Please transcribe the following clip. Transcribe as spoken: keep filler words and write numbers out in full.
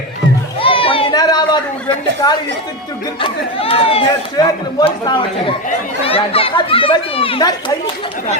கொஞ்ச நேரம் ஆகாது, ஒரு ரெண்டு காலு இழுத்து கித்து கித்து சேத்துல மோதி சாவச்சுங்க. என் ஜக்காத்து இந்த வயசுல உனக்கு நேரம் கை.